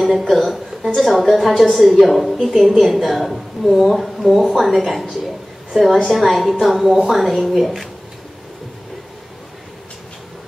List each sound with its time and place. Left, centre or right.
0.0 s a woman's voice: centre